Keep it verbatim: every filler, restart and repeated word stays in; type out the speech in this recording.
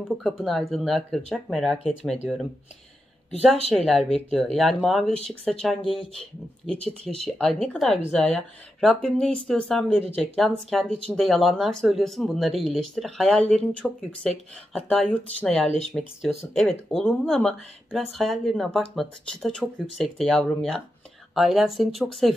Bu kapını aydınlığa kıracak, merak etme diyorum. Güzel şeyler bekliyor. Yani mavi ışık saçan geyik, geçit yaşı. Ay ne kadar güzel ya. Rabbim ne istiyorsan verecek. Yalnız kendi içinde yalanlar söylüyorsun, bunları iyileştir. Hayallerin çok yüksek. Hatta yurt dışına yerleşmek istiyorsun. Evet, olumlu ama biraz hayallerini abartma. Çıta çok yüksekte yavrum ya. Ailen seni çok seviyor.